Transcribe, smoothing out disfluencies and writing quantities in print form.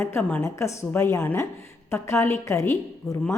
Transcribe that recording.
மணக்க மணக்க சுவையான தக்காளி கறி குருமா.